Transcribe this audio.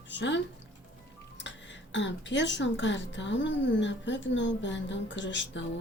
Dobrze. A pierwszą kartą na pewno będą kryształy.